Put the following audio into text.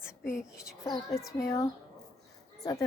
Büyük küçük fark etmiyor. Zaten.